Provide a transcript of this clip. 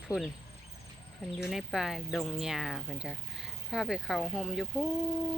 พุ่น เพิ่นอยู่ในป่าดงหญ้าเพิ่นจะพาไปเข้าห่มอยู่พู